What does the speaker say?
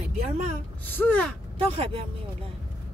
海边吗？是啊，到海边没有来。